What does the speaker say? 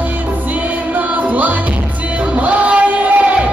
День на планете моей.